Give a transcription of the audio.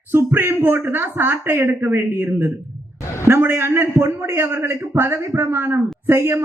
Supreme court தான் சாட்டை எடுக்க வேண்டி இருந்தது. நம்முடைய அண்ணன் பொன்முடி அவர்களுக்கு பதவி பிரமாணம் செய்ய.